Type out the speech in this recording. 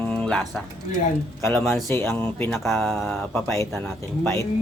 Lasa. Yan. Kalamansi ang pinakapapaitan natin. Pait.